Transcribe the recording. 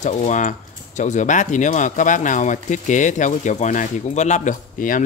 Chậu rửa bát thì nếu mà các bác nào mà thiết kế theo cái kiểu vòi này thì cũng vẫn lắp được. Thì em.